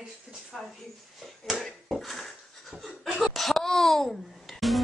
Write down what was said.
55 Pwned.